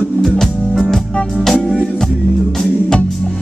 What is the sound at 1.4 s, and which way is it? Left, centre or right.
Music, centre.